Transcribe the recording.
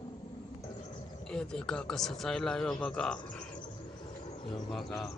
हे देखा कसं चालला. यो बघा, यो बघा.